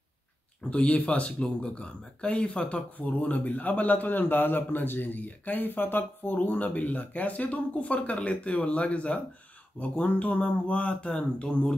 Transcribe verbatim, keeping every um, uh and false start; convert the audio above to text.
तो ये फासिक लोगों का काम है। कैफ़ तकफुरून बिल्लाह, अब अल्लाह ताला ने अंदाज़ अपना चेंज किया। कैफ़ तकफुरून बिल्लाह, कैसे तुम कुफर कर लेते हो अल्लाह के साथ। वकुंतुम अमवातन, तुम।